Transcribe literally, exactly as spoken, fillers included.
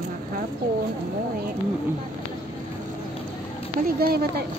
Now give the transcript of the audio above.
Hapon, umuwi. Mm-mm. Maligaya ba tayo?